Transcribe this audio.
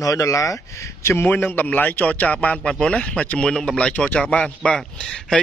ដុល្លារជាមួយនឹងតម្លៃចរចាបានបងប្អូនណាបាទជាមួយនឹងតម្លៃចរចាបានបាទហើយ។